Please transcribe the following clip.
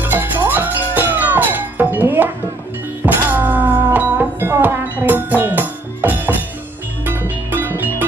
Oh, iya. Ora krese.